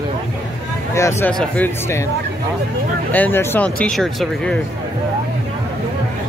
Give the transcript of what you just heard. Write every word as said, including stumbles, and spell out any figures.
Yes, that's a food stand. And they're selling t-shirts over here.